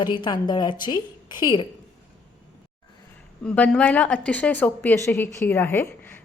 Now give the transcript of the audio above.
तांदळाची खीर. बनवायला अतिशय सोपी अशी ही खीर आहे.